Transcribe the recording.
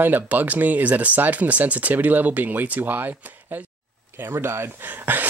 Kind of bugs me is that aside from the sensitivity level being way too high, camera died.